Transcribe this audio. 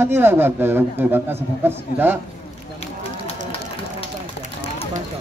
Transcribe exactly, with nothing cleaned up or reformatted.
한이라고 합니다. 여러분들 만나서 반갑습니다.